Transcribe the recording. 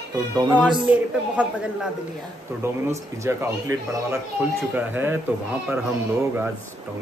तो डोमिनोज और मेरे पे बहुत वजन लाद लिया। तो डोमिनोज पिज्जा का आउटलेट बड़ा वाला खुल चुका है, तो वहाँ पर हम लोग आज।